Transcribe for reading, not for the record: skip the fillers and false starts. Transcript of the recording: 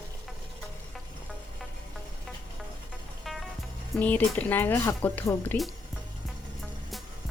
ನೀರು ಇದ್ರನಾಗ ಹಾಕೋತ ಹೋಗ್ರಿ.